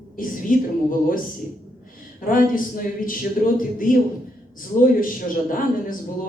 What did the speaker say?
І з вітром у волоссі, радісною від щедрот і див, злою, що жадане не збулося.